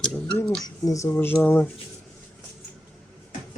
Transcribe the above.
Карабіни, щоб не заважали.